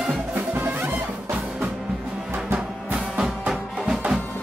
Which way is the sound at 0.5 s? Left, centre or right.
Right.